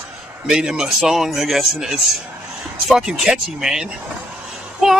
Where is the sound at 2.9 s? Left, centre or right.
Centre.